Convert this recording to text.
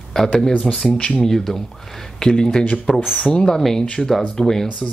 Até mesmo se intimidam, que ele entende profundamente das doenças.